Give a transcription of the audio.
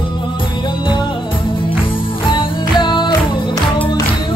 Your love, and I will hold you.